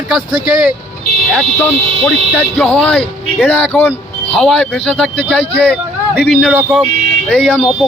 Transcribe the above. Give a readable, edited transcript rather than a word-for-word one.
কাছ থেকে একদম পরিত্যাজ্য হওয়ায় এরা এখন হাওয়ায় ভেসে থাকতে চাইছে। বিভিন্ন রকম এই।